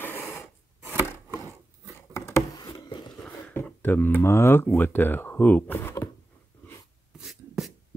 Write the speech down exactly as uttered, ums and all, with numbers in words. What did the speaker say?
The mug with the hoop.